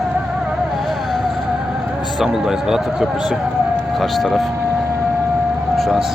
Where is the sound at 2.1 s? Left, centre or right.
Centre.